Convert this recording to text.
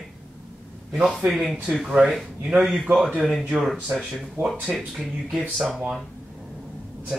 You're not feeling too great. You know you've got to do an endurance session. What tips can you give someone to